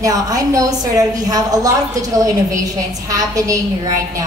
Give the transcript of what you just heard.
Now, I know, sir, that we have a lot of digital innovations happening right now.